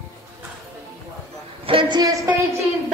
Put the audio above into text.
Frontiers paging.